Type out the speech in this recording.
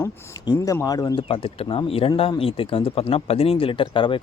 இந்த மாடு வந்து பார்த்துக்கிட்டோம்னா இரண்டாம் ஈத்துக்கு வந்து பார்த்தோன்னா 15 லிட்டர் கறவை.